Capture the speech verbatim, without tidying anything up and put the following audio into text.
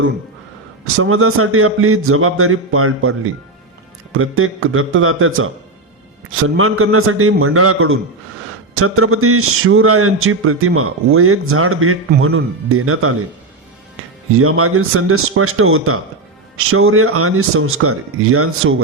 करून समाजासाठी आपली जबाबदारी पार पाडली. प्रत्येक रक्तदात्याचा सन्मान करण्यासाठी मंडळाकडून छत्रपती शिवरायांची प्रतिमा व एक झाड भेट म्हणून देण्यात आले. यामागील संदेश स्पष्ट होता, शौर्य आणि संस्कार यांसोबत.